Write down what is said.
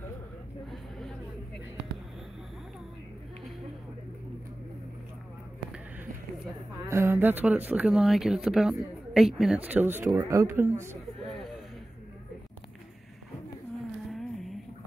That's what it's looking like, and it's about 8 minutes till the store opens. All right.